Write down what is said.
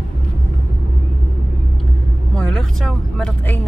Mooie lucht zo, met dat ene.